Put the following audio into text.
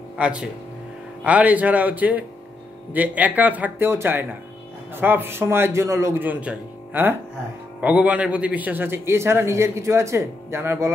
আছে। আর এছাড়া হচ্ছে যে একা থাকতেও চায় না, সব সময়ের জন্য লোকজন চাই। হ্যাঁ, ভগবানের প্রতি বিশ্বাস আছে। এছাড়া নিজের কিছু আছে জানার বলার?